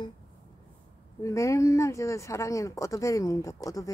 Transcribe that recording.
맨날 저 사랑이는 꼬드베리 먹는다. 꼬드베리.